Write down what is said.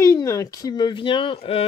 Qui me vient.